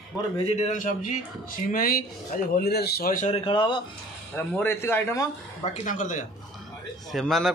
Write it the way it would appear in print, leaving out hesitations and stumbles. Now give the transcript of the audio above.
ମୋର ଭେଜିଟେରିଆନ୍ ସବଜି, ସିମେଇ। ଆଜି ହୋଲିରେ 100 100ରେ ଖେଳ ହବ। ମୋର ଏତିକି ଆଇଟମ୍, ବାକି ତାଙ୍କର ଦେଖା। ସେମାନେ।